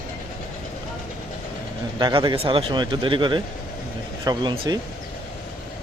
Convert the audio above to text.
ঢাকা থেকে ছাড়ার সময় একটু দেরি করে সব লঞ্চই।